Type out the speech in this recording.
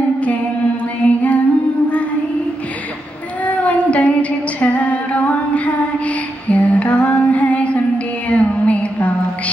เก่งและยังไหว เมื่อวันใดที่เธอร้องไห้อย่าร้องไห้คนเดียวไม่บอก